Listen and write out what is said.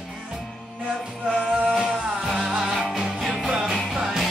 And never give a fight.